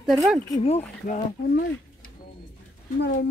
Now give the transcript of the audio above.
Դրվան յուղ լավ, հիմա։